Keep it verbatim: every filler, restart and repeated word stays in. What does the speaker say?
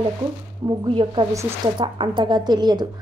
ముగ్గు యొక్క విశిష్టత అంతగా తెలియదు.